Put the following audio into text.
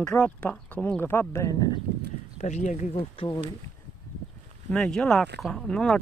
Troppa, comunque fa bene per gli agricoltori. Meglio l'acqua, non la.